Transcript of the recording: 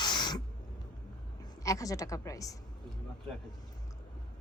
1000 টাকা প্রাইস। মাত্র 1000।